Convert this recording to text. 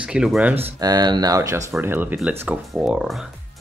Kilograms. And now just for the hell of it, let's go for